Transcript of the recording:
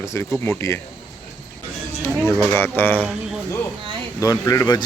Nursery खूप मोठी आहे. हे बघा, आता दोन प्लेट भजी.